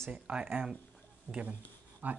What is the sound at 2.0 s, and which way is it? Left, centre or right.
Speech, right.